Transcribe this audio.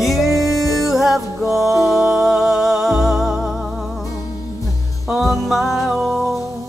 You have gone on my own.